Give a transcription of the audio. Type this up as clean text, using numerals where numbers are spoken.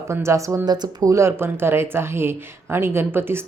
आपण जास्वंदाचं फूल अर्पण करायचं आहे आणि गणपती.